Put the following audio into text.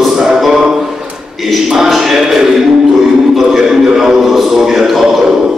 Magyarországban, és más emberi úton jutnak el ugyanahhoz a szovjet hatalomhoz.